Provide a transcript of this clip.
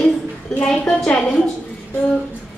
Is like a challenge.